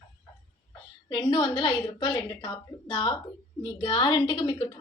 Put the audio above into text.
205 రూపాయలు రెండు టాప్లు. మీ గ్యారంటీగా మీకు.